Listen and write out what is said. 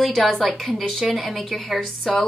Really does like condition and make your hair so